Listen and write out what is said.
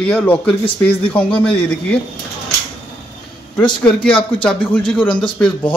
Locker की space दिखाऊंगा मैं, ये देखिए प्रेस करके आपको चाबी खुल जाएगी और अंदर स्पेस बहुत।